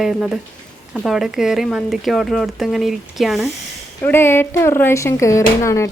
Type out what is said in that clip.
വരുന്നത്. അപ്പോൾ അവിടെ കയറി മന്തിക്ക് ഓർഡർ കൊടുത്ത് ഇങ്ങനെ ഇരിക്കുകയാണ്. ഇവിടെ ഏട്ടൻ ഒരു പ്രാവശ്യം കയറിയെന്നാണ്.